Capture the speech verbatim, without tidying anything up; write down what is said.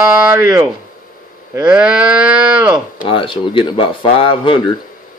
Audio. Hello. All right, so we're getting about five hundred.